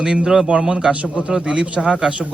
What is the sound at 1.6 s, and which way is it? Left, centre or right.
Speech, right.